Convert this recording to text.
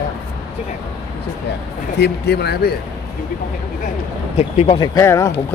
ชื่อแขก ชื่อแขกทีมอะไรครับพี่ อยู่ปิงปองเทคครับอยู่แค่ เทคปิงปองเทคแพร่เนาะผม